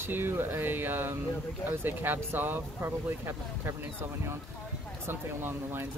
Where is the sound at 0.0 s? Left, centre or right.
Right.